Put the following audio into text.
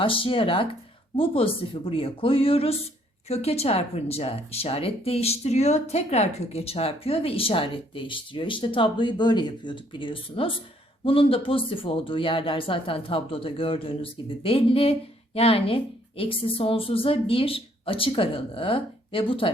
Başlayarak bu pozitifi buraya koyuyoruz. Köke çarpınca işaret değiştiriyor. Tekrar köke çarpıyor ve işaret değiştiriyor. İşte tabloyu böyle yapıyorduk biliyorsunuz. Bunun da pozitif olduğu yerler zaten tabloda gördüğünüz gibi belli. Yani eksi sonsuza bir açık aralığı ve bu taraf.